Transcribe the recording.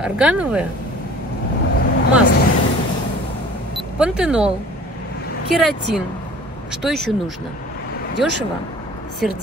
Аргановое масло, пантенол, кератин. Что еще нужно? Дешево, сердито.